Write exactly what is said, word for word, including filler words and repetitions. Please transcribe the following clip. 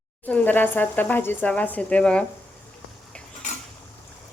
सुंदर असा आता भाजीचा वास येतोय बघा.